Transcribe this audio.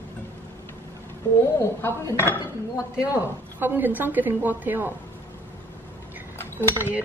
오, 밥은 괜찮게 된 것 같아요. 밥은 괜찮게 된 것 같아요. 여기다 얘를.